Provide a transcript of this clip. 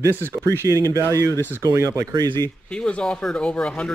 This is appreciating in value. This is going up like crazy. He was offered over 100.